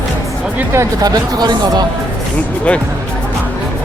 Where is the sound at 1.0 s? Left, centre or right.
Right.